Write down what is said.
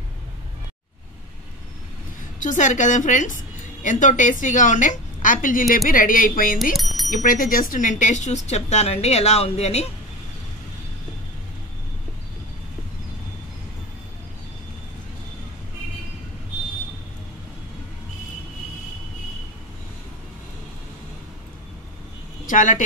చూసారు కదా ఫ్రెండ్స్, ఎంతో టేస్టీగా ఉండే యాపిల్ జిలేబీ రెడీ అయిపోయింది. ఇప్పుడైతే జస్ట్ నేను టేస్ట్ చూసి చెప్తానండి ఎలా ఉంది అని. చాలా